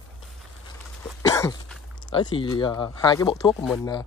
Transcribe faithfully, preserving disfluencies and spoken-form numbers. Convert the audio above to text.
Đấy thì uh, hai cái bộ thuốc của mình uh,